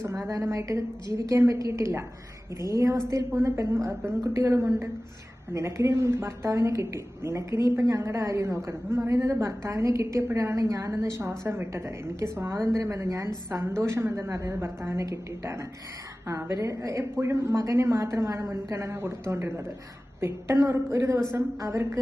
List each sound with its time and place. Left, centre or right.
0.5 s a woman's voice: right
3.8 s a woman's voice: right
6.0 s a woman's voice: right
11.2 s a woman's voice: right